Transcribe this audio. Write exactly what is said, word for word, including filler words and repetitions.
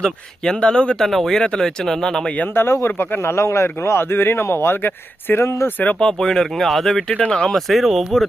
எந்த அளவுக்கு தன்னை உயரத்தில் வச்சுருந்தா, நம்ம எந்த அளவுக்கு ஒரு பக்கம் நல்லவங்களா இருக்கணும், அது வரையும் நம்ம வாழ்க்கை சிறந்த சிறப்பாக போயின்னு இருக்குங்க. அதை விட்டுட்டு நாம செய்கிற ஒவ்வொரு